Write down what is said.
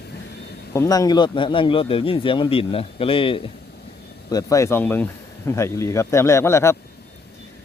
ผมนั่งอยู่รถนะนั่งอยู่รถเดี๋ยวยินเสียงมันดิ่นนะก็เลย เปิดไฟซองเบิง ได้อีหลีครับแต้มแรกมาแล้วครับ